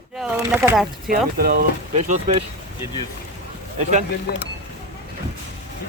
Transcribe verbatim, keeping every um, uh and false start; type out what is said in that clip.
Alalım, ne kadar tutuyor? Metre alalım. beş yüz otuz beş. yedi yüz. Eşen.